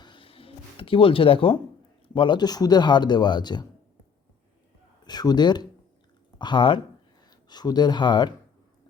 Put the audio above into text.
তো কী বলছে দেখো, বলা হচ্ছে সুদের হার দেওয়া আছে, সুদের হার।